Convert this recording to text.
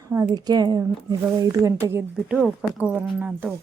ಅದಕ್ಕೆ ಇವಾಗ 5 ಗಂಟೆಗೆ ಎದ್ಬಿಟ್ಟು ಕರ್ಕೊಬರೋಣ ಅಂತ.